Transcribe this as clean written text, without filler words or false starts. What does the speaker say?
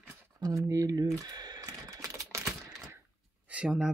On est le... C'est en